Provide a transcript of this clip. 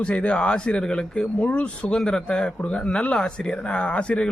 செய்து ஆசிரியர்களுக்கு முழு சுதந்திரத்தை கொடுங்க. நல்ல ஆசிரியர்கள்.